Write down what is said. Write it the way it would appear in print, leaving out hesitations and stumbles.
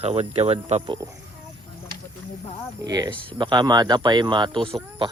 Kawad-kawad pa po. Yes, baka madapay matusok pa.